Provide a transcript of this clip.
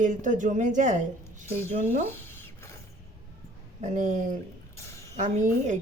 তেল তো জমে যায়, সেই জন্য মানে আমি এই।